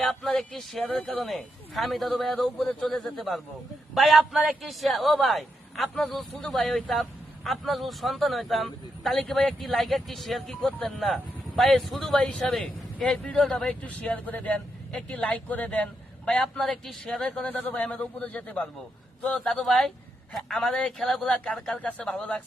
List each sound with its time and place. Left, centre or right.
0.0 s speech: centre
1.2 s a man's voice: centre
13.8 s speech: centre
19.5 s a man's voice: centre